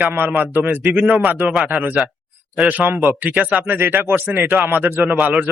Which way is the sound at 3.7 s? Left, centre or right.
Right.